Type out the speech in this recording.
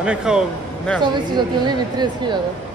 Ne kao, ne. Šta misliš da ti je limit 30.000?